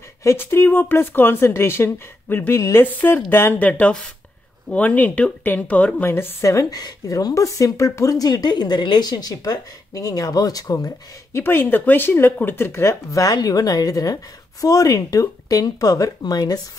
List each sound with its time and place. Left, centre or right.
0.4 s speech: left
3.5 s speech: left
6.4 s speech: left
11.3 s speech: left
13.1 s speech: left